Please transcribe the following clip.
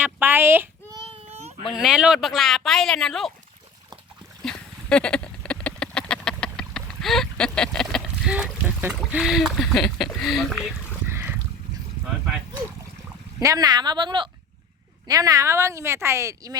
ไป เบิ่งแน่โลดบักหลาไปแล้วนะลูก ถอยไป แนมหนามาเบิ่งลูก แนมหนามาเบิ่ง อีแม่ไทย อีแม่